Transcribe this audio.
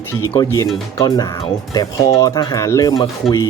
ทีก็เย็นก็หนาว แต่พอทหารเริ่มมาคุย